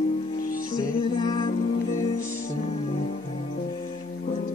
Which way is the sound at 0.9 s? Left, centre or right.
Centre.